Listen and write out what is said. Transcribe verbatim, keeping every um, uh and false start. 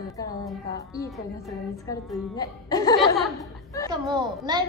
だからなんかいい声の人が見つかるといいね。しかもライブ。